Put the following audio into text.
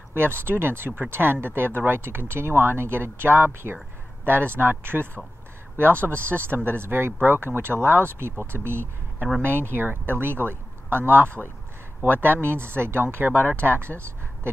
We have students who pretend that they have the right to continue on and get a job here. That is not truthful. We also have a system that is very broken, which allows people to be and remain here illegally, unlawfully. What that means is they don't care about our taxes. They